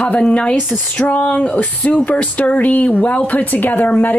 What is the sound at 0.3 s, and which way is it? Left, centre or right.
Speech, left.